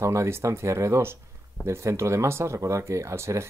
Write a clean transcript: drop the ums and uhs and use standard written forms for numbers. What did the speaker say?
A una distancia R2 del centro de masa. Recordad que al ser eje